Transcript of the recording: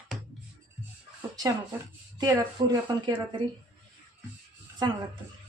खूप छान होतात. तेलात पुरी आपण केला तरी चांगलं लागतं.